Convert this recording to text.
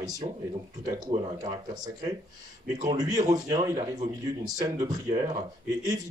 Et donc tout à coup elle a un caractère sacré. Mais quand lui revient, il arrive au milieu d'une scène de prière, et évidemment,